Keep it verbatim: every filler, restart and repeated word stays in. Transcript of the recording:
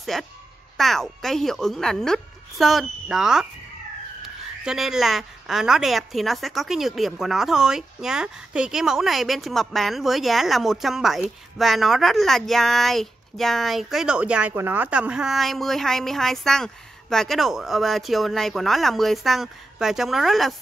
Sẽ tạo cái hiệu ứng là nứt sơn đó. Cho nên là à, nó đẹp thì nó sẽ có cái nhược điểm của nó thôi nhá. Thì cái mẫu này bên chị Mập bán với giá là một trăm bảy mươi và nó rất là dài, dài, cái độ dài của nó tầm hai mươi hai mươi hai xăng và cái độ uh, chiều này của nó là mười xăng và trông nó rất là.